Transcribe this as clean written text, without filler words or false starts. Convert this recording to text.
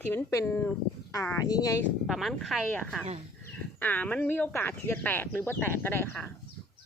ที่มันเป็น ใหญ่ๆประมาณไข่อะค่ะ ค่ะ มันมีโอกาสที่จะแตกหรือว่าแตกก็ได้ค่ะ